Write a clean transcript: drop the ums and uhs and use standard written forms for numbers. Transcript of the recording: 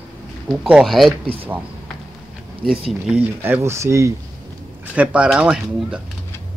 O correto, pessoal, nesse milho é você separar umas mudas.